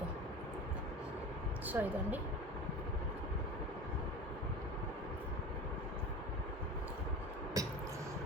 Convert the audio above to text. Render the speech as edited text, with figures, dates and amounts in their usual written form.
So ఇదండి.